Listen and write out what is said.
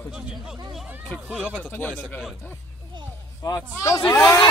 Chujowe to tło jest jak nie wiem. Patrz.